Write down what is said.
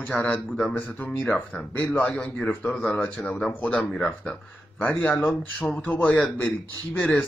مجرد بودم مثل تو می‌رفتم، بلا اگه من گرفتار زن بچه نبودم خودم می‌رفتم، ولی الان شما تو باید بری. کی بره؟